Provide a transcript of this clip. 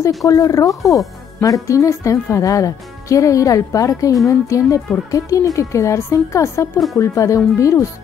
De color rojo. Martina está enfadada, quiere ir al parque y no entiende por qué tiene que quedarse en casa por culpa de un virus.